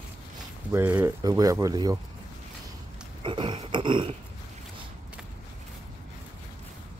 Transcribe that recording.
Be apo le yo.